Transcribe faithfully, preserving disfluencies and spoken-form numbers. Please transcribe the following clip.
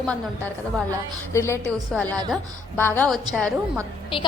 మంది ఉంటారు కదా వాళ్ళ రిలేటివ్స్, అలాగా బాగా వచ్చారు. ఇక.